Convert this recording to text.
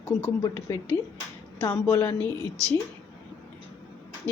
కుంకుమ బొట్టు పెట్టి తాంబూలాన్ని ఇచ్చి.